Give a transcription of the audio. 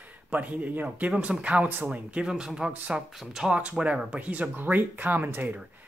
But he, you know, give him some counseling, give him some talks, whatever. But he's a great commentator.